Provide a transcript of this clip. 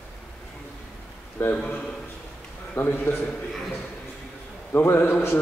Ben, non mais tout à fait. Donc voilà, donc.